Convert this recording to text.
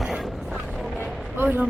โอ้ย